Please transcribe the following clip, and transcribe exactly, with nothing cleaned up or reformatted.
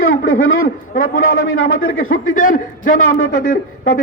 উপড়ে ফেলুন। রব্বুল আলামিন আমাদেরকে শক্তি দেন যেন আমরা তাদের তাদের।